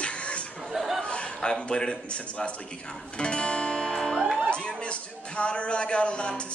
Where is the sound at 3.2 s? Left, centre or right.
Left.